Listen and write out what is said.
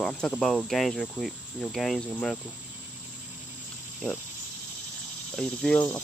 I'm talking about gangs real quick. You know, gangs in America. Yep. The video, I'm